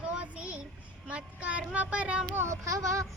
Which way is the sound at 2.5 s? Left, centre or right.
Right.